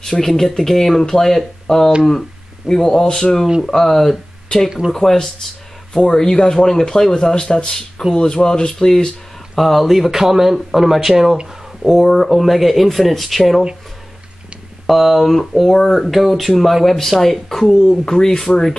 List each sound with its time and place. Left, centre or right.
0.0 s speech: centre
4.6 s speech: centre
4.9 s speech: centre
9.6 s speech: centre
14.9 s speech: centre
15.7 s speech: centre
16.0 s speech: centre